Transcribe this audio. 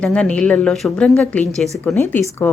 విధంగా నీళ్ళల్లో శుభ్రంగా క్లీన్ చేసుకుని తీసుకోవాలి.